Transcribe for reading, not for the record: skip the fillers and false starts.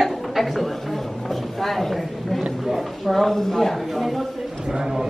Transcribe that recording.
Excellent. Bye. Charles is yeah.